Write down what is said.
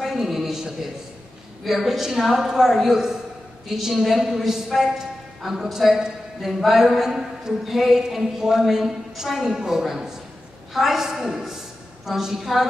Training initiatives. We are reaching out to our youth, teaching them to respect and protect the environment through paid employment training programs. High schools from Chicago.